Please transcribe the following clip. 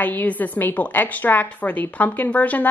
I use this maple extract for the pumpkin version.